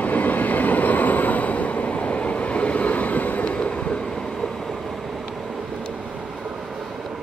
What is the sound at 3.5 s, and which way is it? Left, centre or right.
Train, left.